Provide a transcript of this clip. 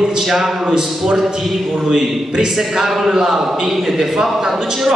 Politicianului, sportivului, prisecarului la albine, de fapt aduce.